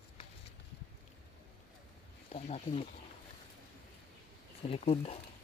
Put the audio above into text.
Kita natin sa likod.